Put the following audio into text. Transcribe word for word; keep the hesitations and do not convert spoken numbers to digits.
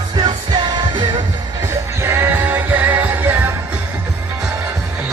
Still standing. Yeah, yeah, yeah.